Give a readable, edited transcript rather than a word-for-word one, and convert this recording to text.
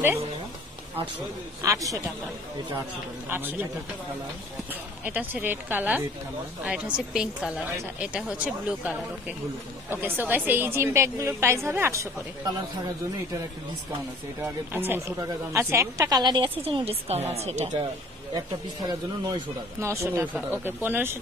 800 টাকা। এটা 800 টাকা। 800 টাকা। এটা হচ্ছে red colour, red colour, আর এটা হচ্ছে পিঙ্ক কালার। আচ্ছা, এটা হচ্ছে blue colour. Okay okay, so guys, এই জিম ব্যাগগুলোর প্রাইস হবে 800 করে। কালার থাকার জন্য এটার একটা ডিসকাউন্ট আছে। এটা আগে 1500 টাকা দাম। আচ্ছা, একটা কালারই আছে জন্য ডিসকাউন্ট আছে। এটা একটা পিস থাকার জন্য 900 টাকা। 900 টাকা। ওকে, 1500।